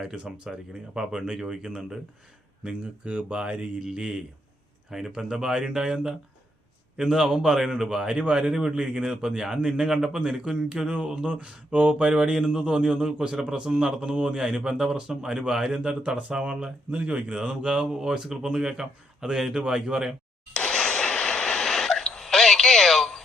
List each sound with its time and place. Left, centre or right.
0.0 s speech: centre
3.8 s speech: centre
4.9 s speech: centre; by 16.7 s right
16.9 s speech: right
17.3 s speech: right
20.5 s a sound: left